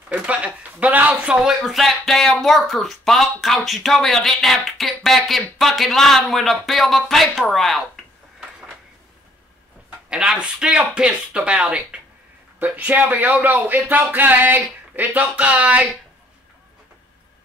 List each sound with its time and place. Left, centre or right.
0.1 s a sound: centre
1.1 s speech: centre
9.8 s speech: centre
12.5 s speech: right